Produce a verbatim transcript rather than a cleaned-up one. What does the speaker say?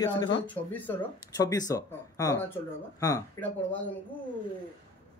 ଅଛି ଦେଖ। ଛବିଶଶହର। ଛବିଶଶହ। ହଁ। ହଁ। ଆଞ୍ଚଲ ରହିବା। ହଁ। ଏଇଟା ପଡ଼ବା ତମକୁ।